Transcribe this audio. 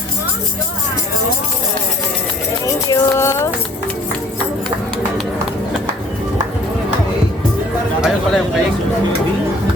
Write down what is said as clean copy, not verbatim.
Thank you. Ayun pala yung cake.